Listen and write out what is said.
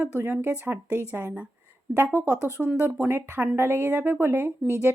দুজনকে ছাড়তেই চায় না। দেখো কত সুন্দর বোনের ঠান্ডা লেগে যাবে বলে নিজের।